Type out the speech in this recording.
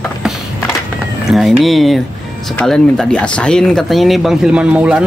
Nah, ini sekalian minta diasahin katanya ini Bang Hilman Maulana.